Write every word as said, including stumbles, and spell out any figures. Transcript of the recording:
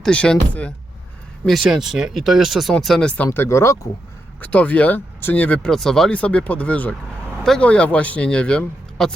Tysięcy miesięcznie i to jeszcze są ceny z tamtego roku. Kto wie, czy nie wypracowali sobie podwyżek. Tego ja właśnie nie wiem. A co